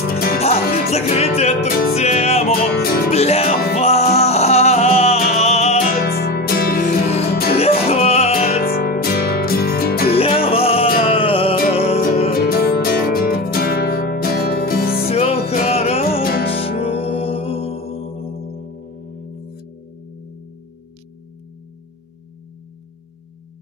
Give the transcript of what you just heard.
Закрыть эту тему, плевать, плевать, плевать. Все хорошо.